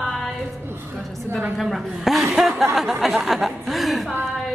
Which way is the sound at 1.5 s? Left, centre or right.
Centre.